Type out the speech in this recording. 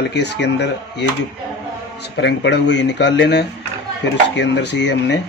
के इसके अंदर ये जो स्प्रिंग पड़ा हुआ है ये निकाल लेना है। फिर उसके अंदर से ये हमने।